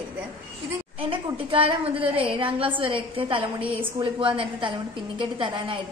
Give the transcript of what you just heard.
ഇത് എന്റെ കുട്ടിക്കാലം മുതൽ ഒരു 7ാം ക്ലാസ് വരെയൊക്കെ തലമുടി സ്കൂളിൽ പോകാൻ നേരത്തെ തലമുടി പിന്നിക്കെട്ടി തരാനായിട്ട്.